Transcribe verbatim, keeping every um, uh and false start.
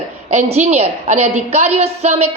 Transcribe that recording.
Engineer અને અધિકારીઓ સામે.